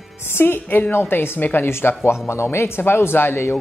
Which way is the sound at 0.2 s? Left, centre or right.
Left.